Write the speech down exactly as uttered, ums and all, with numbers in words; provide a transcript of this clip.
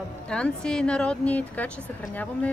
Танци народни, така че съхраняваме.